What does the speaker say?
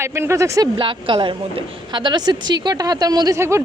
Piping করা থাকছে black কালারের মধ্যে। হাতার হচ্ছে থ্রি কোয়ার্টার হাতার মধ্যে থাকবে।